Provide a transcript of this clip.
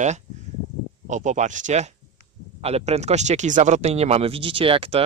O, popatrzcie. Ale prędkości jakiejś zawrotnej nie mamy. Widzicie, jak